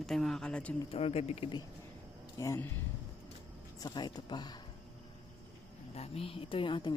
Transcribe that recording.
Tayo mga caladium dito or gabi-gabi. Yan. Saka ito pa. Ang dami. Ito yung ating